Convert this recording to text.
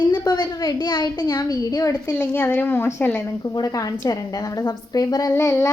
ഇന്നിപ്പോൾ ഇവർ റെഡി ആയിട്ട് ഞാൻ വീഡിയോ എടുത്തില്ലെങ്കിൽ അതൊരു മോശമല്ലേ, നിങ്ങൾക്കും കൂടെ കാണിച്ചു തരണ്ടേ. നമ്മുടെ സബ്സ്ക്രൈബറല്ലേ.